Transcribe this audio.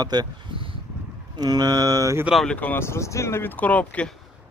Гідравліка у нас роздільна від коробки.